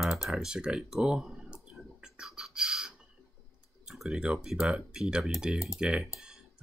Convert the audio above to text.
다 할 수가 있고 그리고 pwd 이게.